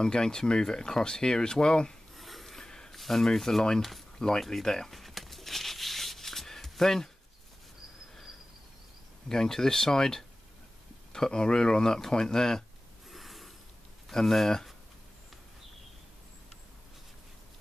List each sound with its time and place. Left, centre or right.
0.0 s speech: centre
2.1 s a sound: centre
2.9 s speech: centre
4.2 s a sound: centre
9.3 s speech: centre
13.1 s snort: centre
14.1 s speech: centre